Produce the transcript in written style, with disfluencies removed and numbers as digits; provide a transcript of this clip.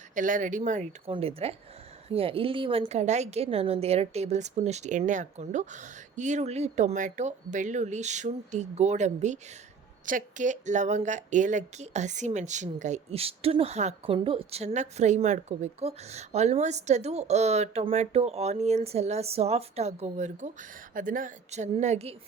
ಎಲ್ಲ ರೆಡಿ ಮಾಡಿ ಇಟ್ಕೊಂಡಿದ್ರೆ, ಇಲ್ಲಿ ಒಂದು ಕಡಾಯಿಗೆ ನಾನೊಂದು 2 ಟೇಬಲ್ ಸ್ಪೂನಷ್ಟು ಎಣ್ಣೆ ಹಾಕ್ಕೊಂಡು ಈರುಳ್ಳಿ, ಟೊಮ್ಯಾಟೊ, ಬೆಳ್ಳುಳ್ಳಿ, ಶುಂಠಿ, ಗೋಡಂಬಿ, ಚಕ್ಕೆ, ಲವಂಗ, ಏಲಕ್ಕಿ, ಹಸಿಮೆಣ್ಸಿನ್ಕಾಯಿ ಇಷ್ಟನ್ನು ಹಾಕ್ಕೊಂಡು ಚೆನ್ನಾಗಿ ಫ್ರೈ ಮಾಡ್ಕೋಬೇಕು. ಆಲ್ಮೋಸ್ಟ್ ಅದು ಟೊಮ್ಯಾಟೊ, ಆನಿಯನ್ಸ್ ಎಲ್ಲ ಸಾಫ್ಟ್ ಆಗೋವರೆಗೂ ಅದನ್ನು ಚೆನ್ನಾಗಿ.